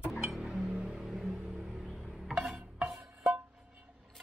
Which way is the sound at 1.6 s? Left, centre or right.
Centre.